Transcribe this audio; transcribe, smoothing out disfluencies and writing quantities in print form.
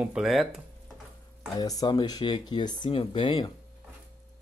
Completo. Aí é só mexer aqui assim, ó, bem, ó.